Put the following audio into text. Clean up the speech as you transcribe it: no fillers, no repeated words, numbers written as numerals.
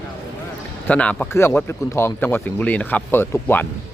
สนามพระเครื่องวัดพิกุลทองจังหวัดสิงห์บุรีนะครับ เปิดทุกวัน